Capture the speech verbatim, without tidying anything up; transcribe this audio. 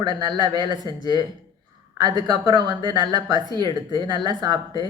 கூட நல்லா வேலை செஞ்சு, அதுக்கப்புறம் வந்து நல்லா பசி எடுத்து நல்லா சாப்பிட்டு.